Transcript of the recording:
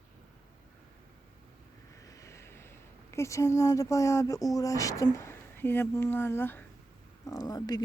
Geçenlerde bayağı bir uğraştım yine bunlarla. Allah bir